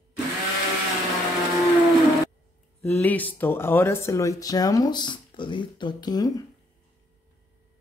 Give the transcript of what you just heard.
Listo, ahora se lo echamos todito aquí.